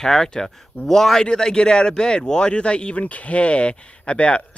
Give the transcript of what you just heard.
Character. Why do they get out of bed? Why do they even care about